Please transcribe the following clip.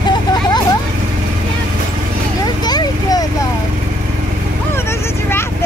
You're very good, love. Oh, there's a giraffe.